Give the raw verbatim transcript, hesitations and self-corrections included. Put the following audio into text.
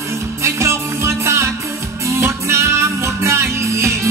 ไอ้จงมาตาทุกหมดน้ำหมดไร